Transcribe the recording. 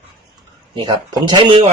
นี่ครับผมใช้มือ